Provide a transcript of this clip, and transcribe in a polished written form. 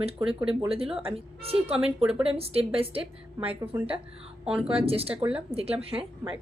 করে করে বলে দিল। আমি সেই কমেন্ট পড়ে পড়ে আমি step by step মাইক্রোফোনটা on করার চেষ্টা করলাম, দেখলাম হ্যাঁ।